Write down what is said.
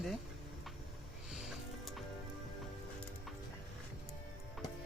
De.